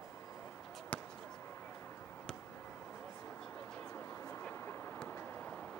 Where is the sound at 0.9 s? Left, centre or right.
Centre.